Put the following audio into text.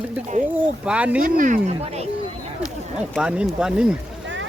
ดึกโอ้ปลานิล โอ้ปลานิลปลานิล